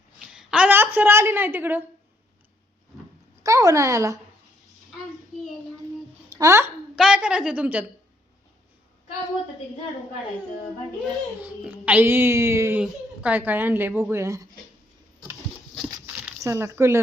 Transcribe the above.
आज अप्सरा आली नाही तिकडं का हो? नाही आला. हा, काय करायचंय तुमच्यात? काम होतं ते झाडून काढायचं, भांडी घासायची. आई, काय काय आणलंय बघूया. चला, कलर.